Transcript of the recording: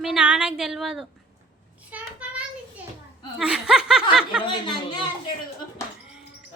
మీ నాన్నకు తెలియదు. నన్నే అంటాడు.